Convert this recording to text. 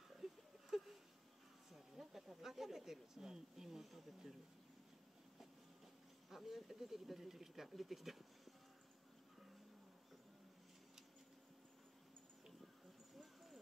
なんか食べてる。あ、食べてる。うん、今食べてる。あ、出てきた出てきた出てきた。